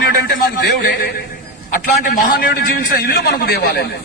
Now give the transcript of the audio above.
అంటే మాకు దేవుడే. అట్లాంటి మహనీయుడు జీవించిన ఇల్లు మనకు దేవాలయం.